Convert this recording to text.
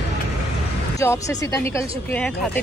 Job से सीधा निकल चुके हैं, खाते।